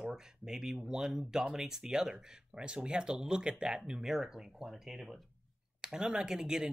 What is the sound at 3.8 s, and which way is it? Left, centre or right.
Speech, centre.